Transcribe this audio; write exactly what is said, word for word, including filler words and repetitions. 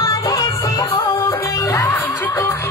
ऐसी हो गई। तुझको।